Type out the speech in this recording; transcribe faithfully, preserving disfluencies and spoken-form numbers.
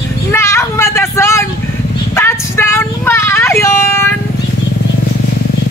Na ang Madason! Touchdown Maayon!